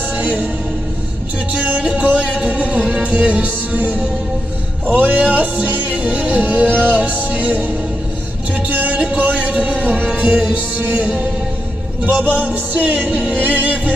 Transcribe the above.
Asiye, tütünü koydum kesiye. Oy Asiye, Asiye, tütünü koydum kesiye. Baban seni.